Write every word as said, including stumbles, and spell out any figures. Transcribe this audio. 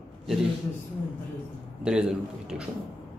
د دې درې زره روپۍ، ټیک شو.